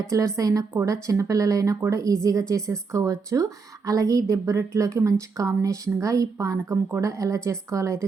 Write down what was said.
Bachelors అయినా కూడా చిన్నపిల్లలైనా కూడా ఈజీగా చేసేసుకోవచ్చు. అలాగే ఈ దిబ్బరొట్టెలోకి మంచి కాంబినేషన్గా ఈ పానకం కూడా ఎలా చేసుకోవాలో అయితే.